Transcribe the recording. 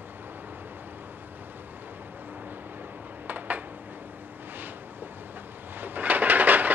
(no speech)